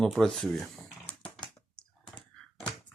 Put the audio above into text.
Воно працює.